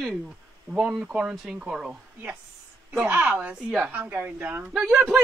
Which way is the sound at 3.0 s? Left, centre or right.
Right.